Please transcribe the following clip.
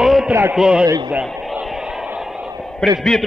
Outra coisa. Presbítero.